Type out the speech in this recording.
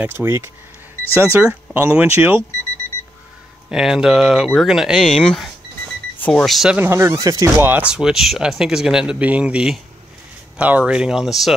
Next week. Sensor on the windshield, and we're going to aim for 750 watts, which I think is going to end up being the power rating on this.